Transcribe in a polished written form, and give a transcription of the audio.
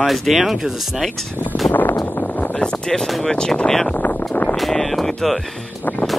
Eyes down because of snakes, but it's definitely worth checking out. And we thought